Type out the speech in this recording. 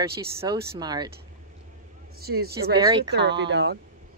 She's so smart. She's a very therapy dog.